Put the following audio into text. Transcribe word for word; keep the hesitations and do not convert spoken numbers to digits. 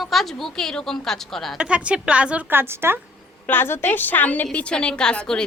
কাজ, বুকে এরকম কাজ করা থাকছে। প্লাজোর কাজটা, প্লাজোতে সামনে পিছনে কাজ করে।